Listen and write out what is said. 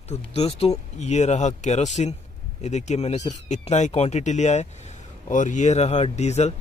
तो दोस्तों ये रहा केरोसिन, ये देखिए मैंने सिर्फ इतना ही क्वांटिटी लिया है। और ये रहा डीजल।